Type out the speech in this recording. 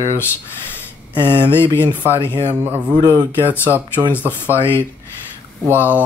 And they begin fighting him. Arudo gets up, joins the fight, while